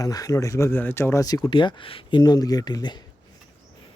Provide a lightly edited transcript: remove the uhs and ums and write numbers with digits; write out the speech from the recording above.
ನೋಡಿ, ಇಲ್ಲಿ ಬರ್ತಿದ್ದಾರೆ ಚೌರಾಸಿ ಕುಟಿಯ ಇನ್ನೊಂದು ಗೇಟ್ ಇಲ್ಲಿ.